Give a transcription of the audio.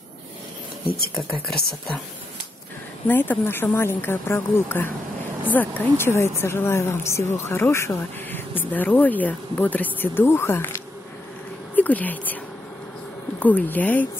Видите, какая красота. На этом наша маленькая прогулка заканчивается. Желаю вам всего хорошего, здоровья, бодрости духа. И гуляйте. Гуляйте.